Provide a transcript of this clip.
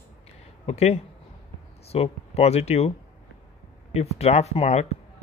Okay, so positive if draft mark.